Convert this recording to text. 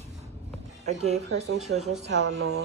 I gave her some children's Tylenol.